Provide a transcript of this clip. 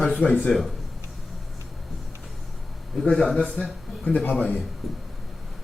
갈 수가 있어요. 여기까지 understand? 근데 봐봐, 얘.